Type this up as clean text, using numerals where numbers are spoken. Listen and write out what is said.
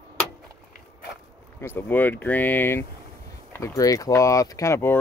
There's the wood grain, the gray cloth, kind of boring.